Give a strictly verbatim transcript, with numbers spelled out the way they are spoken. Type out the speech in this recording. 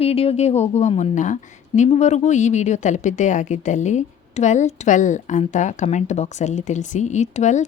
ವಿಡಿಯೋಗೆ ಹೋಗುವ ಮುನ್ನ ನಿಮ್ಮವರೆಗೂ ಈ ವಿಡಿಯೋ ತಲುಪಿದ್ದೇ ಆಗಿದ್ದಲ್ಲಿ ಟ್ವೆಲ್ ಟ್ವೆಲ್ ಅಂತ ಕಮೆಂಟ್ ಬಾಕ್ಸಲ್ಲಿ ತಿಳಿಸಿ. ಈ ಟ್ವೆಲ್.